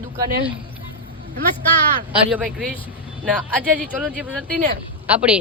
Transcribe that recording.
દુકાને. નમસ્કાર. હરિયોભાઈ ક્રિશ ને આજે જે ચલો ચીપ્સ હતી ને આપણી.